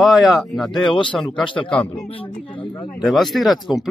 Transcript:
Na D8 u Kaštel Kambelovcu. Devastirati.